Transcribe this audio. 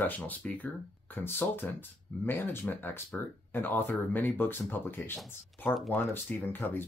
Professional speaker, consultant, management expert, and author of many books and publications. Part one of Stephen Covey's